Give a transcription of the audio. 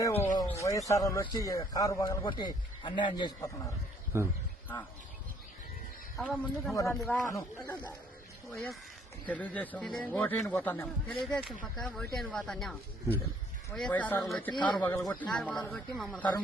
వైఎస్ఆర్ వాళ్ళు వచ్చి కారు పగలగొట్టి అన్యాయం చేసిపోతున్నారు. అను. తెలుగుదేశం ఓటేని పోతున్నాం. తెలుగుదేశం పక్క ఓటేని పోతున్నాం. వైఎస్ఆర్ వచ్చి కారు పగలగొట్టి మమ్మల్ని తరిమి.